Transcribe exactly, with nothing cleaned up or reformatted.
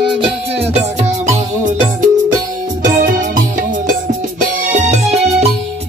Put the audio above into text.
जाके सखा माहुलारी।